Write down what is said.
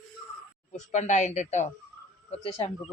പുഷ്പം ഉണ്ടായിട്ടുണ്ട് കേട്ടോ. കുറച്ച് ശംഖു.